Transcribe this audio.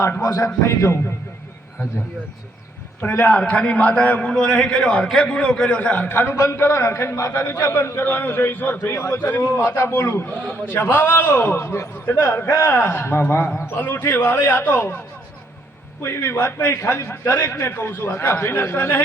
આઠમો સાહેબ થઈ જવું. પણ એટલે હરખાની માતાએ ગુનો નહીં કર્યો, હરખે ગુનો કર્યો છે. હરખાનું બંધ કરો ને, હરખાની માતાનું ક્યાં બંધ કરવાનું છે? ઈશ્વર થઈ પોતાની હું માતા બોલું સભાવાળો એટલે હરખા પલુઠી વાળી. આ તો કોઈ એવી વાત નહીં, ખાલી દરેકને કહું છું, હરખા ભાઈને તને.